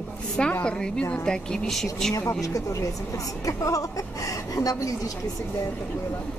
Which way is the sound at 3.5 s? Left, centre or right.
Left.